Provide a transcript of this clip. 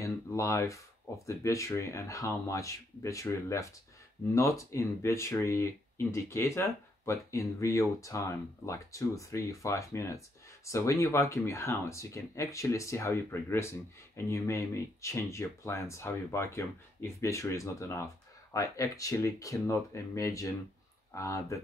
In life of the battery and how much battery left, not in battery indicator, but in real time, like 2, 3, 5 minutes. So when you vacuum your house, you can actually see how you're progressing, and you may change your plans how you vacuum if battery is not enough. I actually cannot imagine that.